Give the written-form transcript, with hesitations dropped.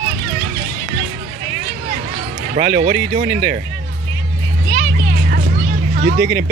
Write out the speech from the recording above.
Braulio, what are you doing in there? Digging. You're digging a